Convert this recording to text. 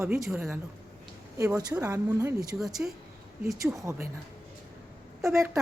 সবই ঝরে গেল। এবছর আর মনে হয় লিচু গাছে লিচু হবে না। তবে একটা।